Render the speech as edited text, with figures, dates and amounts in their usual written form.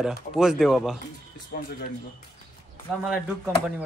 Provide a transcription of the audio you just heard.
Pose देऊ अब। Sponsor गर्ने। ल मलाई डुक कम्पनीबाट।